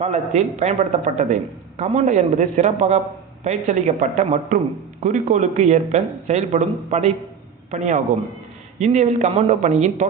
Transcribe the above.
காலத்தில் பயன்படுத்தப்பட்டது. கமாண்டோ என்பது சிறப்பாக பயிற்சியளிக்கப்பட்ட மற்றும் குறிக்கோளுக்கு ஏற்ப செயல்படும் படைப்பணியாகும். இந்தியாவில் கமாண்டோ பணியின்.